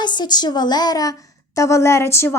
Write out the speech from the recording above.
Вася чи Валера та Валера чи.